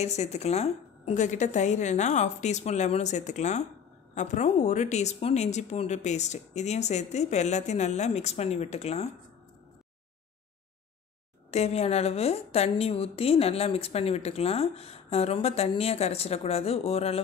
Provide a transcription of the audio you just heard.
சேர்த்துக்கலாம். உங்கள்கிட்ட தயிர் இல்லைன்னா 1/2 டீஸ்பூன் லெமனும் சேர்த்துக்கலாம். அப்புறம் 1 டீஸ்பூன் இஞ்சி பூண்டு பேஸ்ட்டு இதையும் சேர்த்து இப்போ எல்லாத்தையும் நல்லா மிக்ஸ் பண்ணி விட்டுக்கலாம். தேவையான அளவு தண்ணி ஊற்றி நல்லா மிக்ஸ் பண்ணி விட்டுக்கலாம். ரொம்ப தண்ணியாக கரைச்சிடக்கூடாது, ஓரளவு.